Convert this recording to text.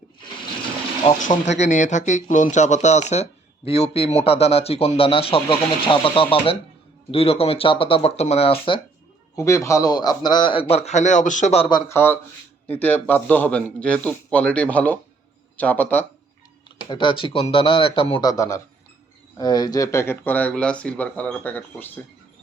Auction থেকে নিয়ে থাকি। ক্লোন চা পাতা আছে, বিওপি, মোটা দানা, চিকন দানা, সব রকমের চা পাতা পাবেন। দুই রকমের চা পাতা বর্তমানে আছে, খুবই ভালো। আপনারা একবার খাইলে অবশ্যই বারবার খাওয়া নিতে বাধ্য হবেন, যেহেতু কোয়ালিটি ভালো চা পাতা। একটা চিকন দানার, একটা মোটা দানার। এই যে প্যাকেট করা, এগুলা সিলভার কালারের প্যাকেট করছি।